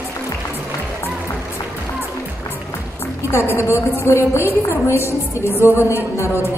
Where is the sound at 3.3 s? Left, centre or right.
Left.